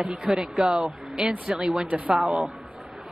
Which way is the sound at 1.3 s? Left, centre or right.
Right.